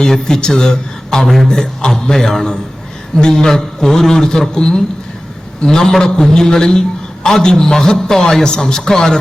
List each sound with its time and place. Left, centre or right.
0.0 s a man's voice: centre